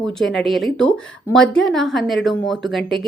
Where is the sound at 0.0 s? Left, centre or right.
Centre.